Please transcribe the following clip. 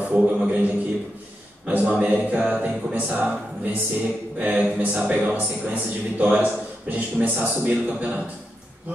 Botafogo é uma grande equipe, mas o América tem que começar a vencer, começar a pegar uma sequência de vitórias para a gente começar a subir no campeonato.